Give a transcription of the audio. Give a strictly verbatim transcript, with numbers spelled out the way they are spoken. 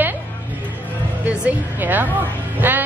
Busy, yeah. And